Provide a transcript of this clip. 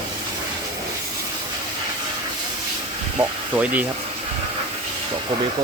เบาะสวยดีครับ เบาะโคเบโก